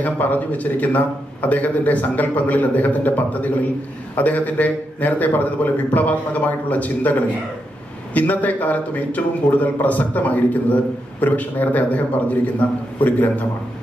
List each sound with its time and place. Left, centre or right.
0.0 s a man's voice: left